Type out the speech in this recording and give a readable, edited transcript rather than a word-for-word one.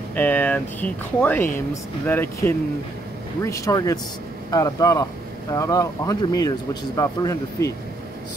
And he claims that it can reach targets at about 100 meters, which is about 300 feet.